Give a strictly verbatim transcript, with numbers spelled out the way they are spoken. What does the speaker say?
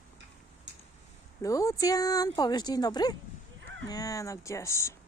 Lucjan, powiesz dzień dobry? Nie, no gdzież.